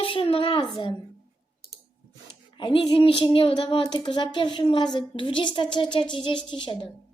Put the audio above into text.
Pierwszym razem. A nigdy mi się nie udawało, tylko za pierwszym razem. 23:37.